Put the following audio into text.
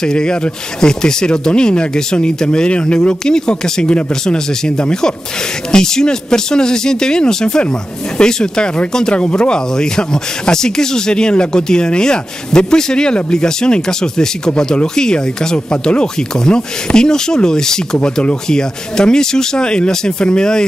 Segregar serotonina, que son intermediarios neuroquímicos que hacen que una persona se sienta mejor. Y si una persona se siente bien, no se enferma. Eso está recontra comprobado, digamos. Así que eso sería en la cotidianeidad. Después sería la aplicación en casos de psicopatología, de casos patológicos, ¿no? Y no solo de psicopatología, también se usa en las enfermedades.